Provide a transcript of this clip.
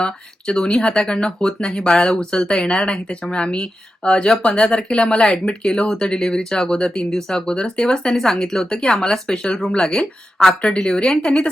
तिच्या दोन्ही हाताकडनं होत नाही, बाळाला उचलता येणार नाही. त्याच्यामुळे आम्ही जेव्हा 15 तारखेला मला ॲडमिट केलं होतं डिलिव्हरीच्या अगोदर, 3 दिवसा अगोदरच, तेव्हाच त्यांनी सांगितलं होतं की आम्हाला स्पेशल रूम लागेल आफ्टर डिलिव्हरी आणि त्यांनी.